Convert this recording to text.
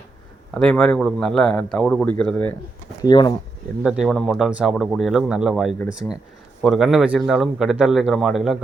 அதே மாதிரி உங்களுக்கு நல்ல தவிடு குடிக்கிறது, தீவனம் எந்த தீவனம் போட்டாலும் சாப்பிடக்கூடிய அளவுக்கு நல்ல வாய் கடிச்சுங்க. ஒரு கன்று வச்சுருந்தாலும் கடுத்தால இருக்கிற மாடுகளை.